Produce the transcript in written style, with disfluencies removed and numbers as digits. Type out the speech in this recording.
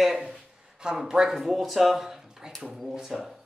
Have a break of water. Have a break of water.